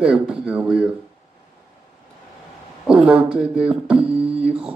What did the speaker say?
Lopinambur. Lopinambur.